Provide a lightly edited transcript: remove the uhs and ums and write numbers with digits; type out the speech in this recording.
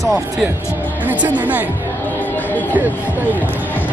Soft Tits, and it's in their name. The Tits Stadium.